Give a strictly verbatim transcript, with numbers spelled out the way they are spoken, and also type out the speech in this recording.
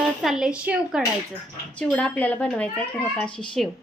चाललंय शेव काढायचं. चिवडा आपल्याला बनवायचा आहे, तर हो का अशी शेव.